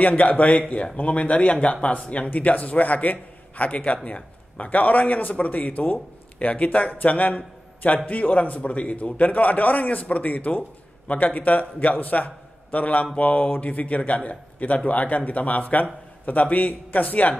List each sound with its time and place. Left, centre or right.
0.0 s a man's voice: left